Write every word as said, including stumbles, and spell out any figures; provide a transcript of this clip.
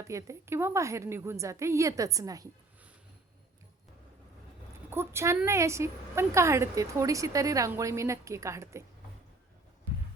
येते किंवा बाहेर निघून जाते, येतच नाही. खूप छान नाही अशी, पण काढते थोडीशी तरी रांगोळी मी नक्की काढते.